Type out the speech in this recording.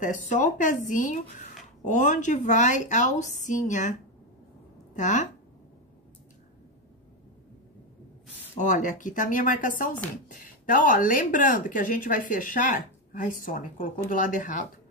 É só o pezinho onde vai a alcinha, tá? Olha, aqui tá a minha marcaçãozinha. Então, ó, lembrando que a gente vai fechar. Ai, Sônia, colocou do lado errado.